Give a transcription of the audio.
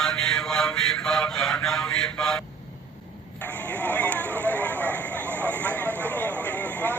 Nevavipākanavipāka.